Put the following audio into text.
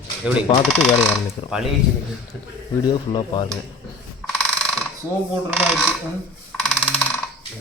எப்படி? பார்த்துட்டு வேலையை ஆரம்பிக்கிறோம். பழைய வீடியோ ஃபுல்லாக பாருங்கள். சோப் போட்டுருந்தா.